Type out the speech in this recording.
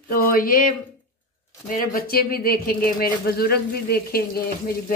तो ये मेरे बच्चे भी देखेंगे, मेरे बुजुर्ग भी देखेंगे, मेरी।